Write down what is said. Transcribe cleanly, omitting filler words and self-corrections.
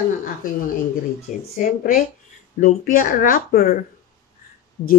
Ang aking mga ingredients. Siyempre, lumpia wrapper,